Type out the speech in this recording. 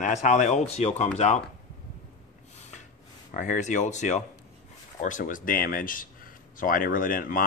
That's how the old seal comes out. All right, here's the old seal. Of course, it was damaged, so I really didn't